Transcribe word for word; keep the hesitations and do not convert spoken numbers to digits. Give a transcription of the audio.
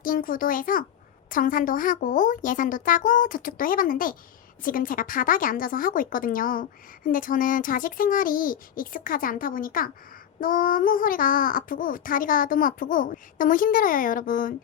바뀐 구도에서 정산도 하고 예산도 짜고 저축도 해봤는데 지금 제가 바닥에 앉아서 하고 있거든요. 근데 저는 좌식 생활이 익숙하지 않다 보니까 너무 허리가 아프고 다리가 너무 아프고 너무 힘들어요, 여러분.